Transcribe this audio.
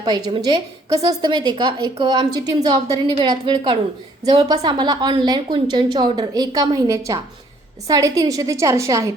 पाहिजे. म्हणजे कसं असतं माहिती आहे का, एक आमची टीम जबाबदारीने वेळात वेळ काढून जवळपास आम्हाला ऑनलाईन कुंचनची ऑर्डर एका महिन्याच्या 350 ते 400 आहेत.